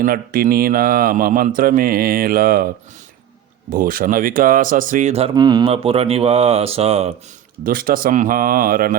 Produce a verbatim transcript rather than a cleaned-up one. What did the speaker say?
నట్టి నీ నామ మంత్రమేలా. భూషణ వికాస శ్రీధర్మపుర నివాస దుష్ట సంహారణ.